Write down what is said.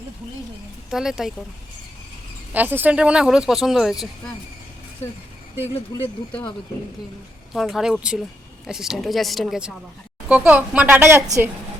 তাহলে তাই করো। অ্যাসিস্ট্যান্টের মনে হয় হলুদ পছন্দ হয়েছে। হ্যাঁ, এগুলো ধুলে ধুতে হবে, ধুলে ধুয়ে নেবো। আমার ঘাড়ে উঠছিল অ্যাসিস্ট্যান্ট, ওই যে অ্যাসিস্ট্যান্ট গেছে। কোকো মা টাটা যাচ্ছে।